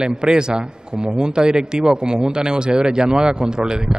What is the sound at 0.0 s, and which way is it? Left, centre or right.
A man's voice, right.